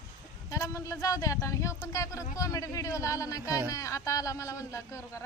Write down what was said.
त्याला म्हणलं जाऊ दे आता. आणि ह्यो पण काय परत कॉमेडी व्हिडिओला आला नाही, काय नाही. आता आला, मला म्हणला करू का.